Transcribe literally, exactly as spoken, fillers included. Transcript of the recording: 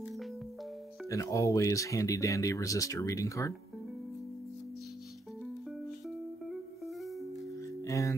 An always handy-dandy resistor reading card. And